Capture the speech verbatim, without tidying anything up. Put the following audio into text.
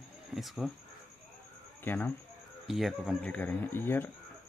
इसको क्या नाम, ईयर को कंप्लीट करेंगे। ईयर।